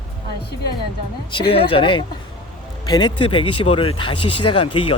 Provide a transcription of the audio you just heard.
한 10여 년 전에? 10여 년 전에 베네트 125를 다시 시작한 계기가